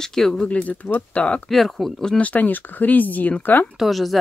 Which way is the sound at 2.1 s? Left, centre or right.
Left.